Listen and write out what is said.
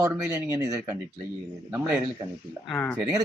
ഓർമ്മയിൽ എനിക്കിങ്ങനെ ഇത് കണ്ടിട്ടില്ല. ഈ ഏരിയയിൽ, നമ്മളെ ഏരിയയിൽ കണ്ടിട്ടില്ല. ചെറിയ.